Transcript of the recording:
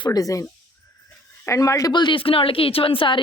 Full design. And multiple తీసుకునే వాళ్ళకి each one sorry.